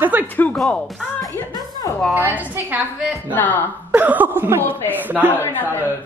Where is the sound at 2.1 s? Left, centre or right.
Right.